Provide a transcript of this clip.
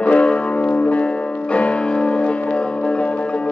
(no speech)